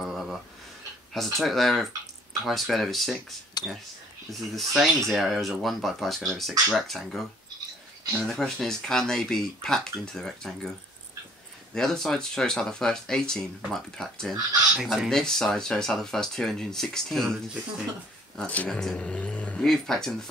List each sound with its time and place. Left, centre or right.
0.0 s a sound: centre
1.1 s speech: centre
3.6 s whispering: left
4.3 s speech: centre
8.3 s speech: centre
11.7 s speech: centre